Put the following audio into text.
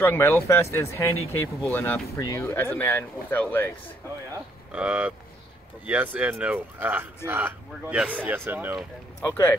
Strung Metalfest is handy capable enough for you as a man without legs? Oh yeah? Yes and no. Yes and no. Okay.